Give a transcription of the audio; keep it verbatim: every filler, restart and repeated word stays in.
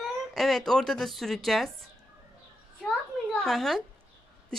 Evet, orada da süreceğiz. Çok mu? Hı hı.